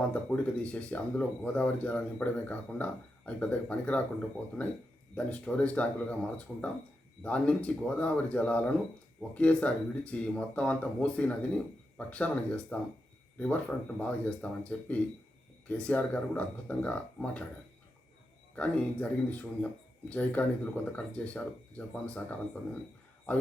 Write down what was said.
అంత పూడిక తీసేసి అందులో గోదావరి జలాలు నింపడమే కాకుండా అవి పెద్దగా పనికి రాకుండా పోతున్నాయి. దాన్ని స్టోరేజ్ ట్యాంకులుగా మార్చుకుంటాం. దాని నుంచి గోదావరి జలాలను ఒకేసారి విడిచి మొత్తం అంతా మూసీ నదిని ప్రక్షాళన చేస్తాం, రివర్ ఫ్రంట్ను బాగా చేస్తామని చెప్పి కేసీఆర్ గారు కూడా అద్భుతంగా మాట్లాడారు. కానీ జరిగింది శూన్యం. జైకా నిధులు కొంత ఖర్చు చేశారు జపాన్ సహకారంతో. అవి.